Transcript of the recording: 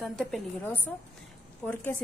Bastante peligroso porque si